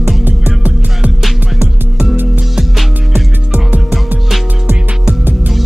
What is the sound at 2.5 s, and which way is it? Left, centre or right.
Music, centre.